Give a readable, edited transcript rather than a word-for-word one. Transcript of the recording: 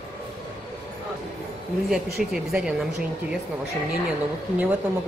Друзья, пишите обязательно, нам же интересно ваше мнение, но вот мне в этом.